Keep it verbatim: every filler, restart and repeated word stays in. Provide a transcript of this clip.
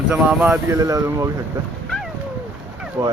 आमचा मामा आत गेलेला आहे, तुम्ही बघू शकता.